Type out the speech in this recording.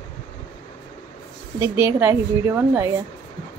देख देख रहा है कि वीडियो बन रहा है।